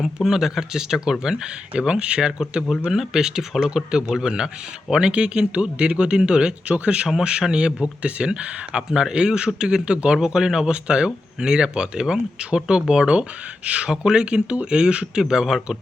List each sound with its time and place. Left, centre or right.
0.0 s speech: centre